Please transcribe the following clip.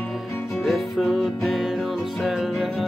Left for dead on the side of the